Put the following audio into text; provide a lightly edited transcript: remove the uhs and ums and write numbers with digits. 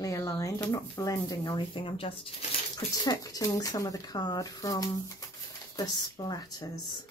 Aligned. I'm not blending or anything, I'm just protecting some of the card from the splatters.